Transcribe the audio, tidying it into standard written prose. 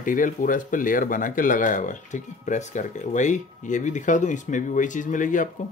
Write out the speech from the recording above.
Material पूरा इस पर लेयर बना के लगाया हुआ है, ठीक है, प्रेस करके। वही ये भी दिखा दूं, इसमें भी वही चीज़ मिलेगी आपको।